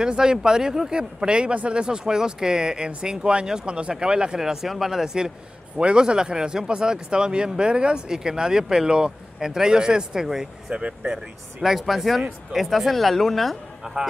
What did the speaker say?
Está bien padre. Yo creo que Prey va a ser de esos juegos que en 5 años, cuando se acabe la generación, van a decir juegos de la generación pasada que estaban bien vergas y que nadie peló. Entre ellos este, güey. Se ve perrísimo. La expansión, estás en la luna.